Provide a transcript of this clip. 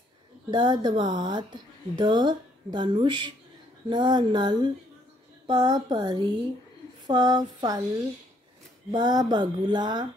The दवात, ध धनुष, न नल, प परी, फ फल, ब बगुला।